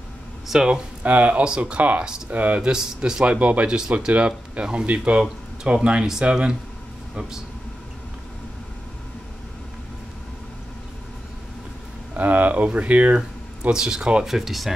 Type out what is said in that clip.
So also cost. This light bulb, I just looked it up at Home Depot, $12.97. Oops. Over here, let's just call it 50 cents.